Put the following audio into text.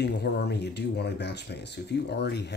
Being a Horde army, you do want to batch paint. So if you already